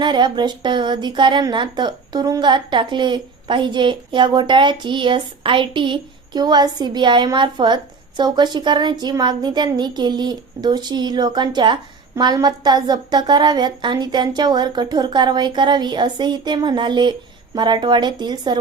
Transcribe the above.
भ्रष्ट अधिकाऱ्यांना तुरुंगात टाकले पाहिजे. या घोटाळ्याची SIT किंवा CBI मार्फत चौकशी करण्याची मागणी त्यांनी केली. दोषी लोकांच्या मालमत्ता जप्त कराव्यात आणि त्यांच्यावर कठोर कारवाई करावी, असेही ते म्हणाले. मराठवाड्यातील सर्व.